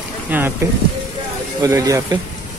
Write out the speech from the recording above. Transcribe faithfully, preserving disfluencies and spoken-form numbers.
यहाँ पे ऑलरेडी यहाँ पे।